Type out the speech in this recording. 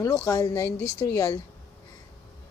Lokal na industriyal.